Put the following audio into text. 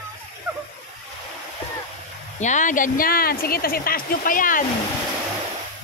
Yan, ganyan. Sige, tas itaas nyo pa yan.